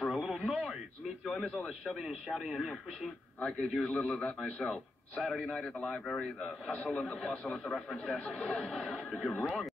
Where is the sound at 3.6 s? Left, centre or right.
Centre.